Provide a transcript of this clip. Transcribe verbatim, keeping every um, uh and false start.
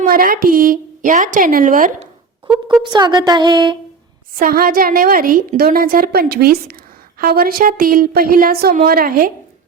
मराठी या चॅनलवर खूप खूप स्वागत आहे. सहा जानेवारी दोन हजार पंचवीस हा वर्षातील पहिला सोमवार आहे.